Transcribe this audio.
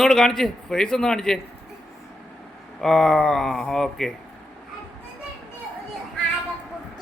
ഒന്നുകൂടെ കാണിച്ചേ, ഫേസ് ഒന്ന് കാണിച്ചേ. ആ, ഓക്കെ. അടുത്തതുണ്ട് ഒരു ആനക്കുട്ടി.